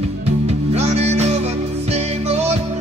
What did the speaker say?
Running over the same old.